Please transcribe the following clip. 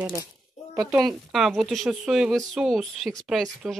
Потом, вот еще соевый соус Фикс Прайс тоже.